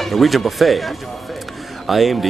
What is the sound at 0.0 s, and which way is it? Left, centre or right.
Speech, centre.